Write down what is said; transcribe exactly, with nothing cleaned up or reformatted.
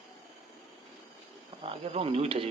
আগের রং নিয়ে উঠে।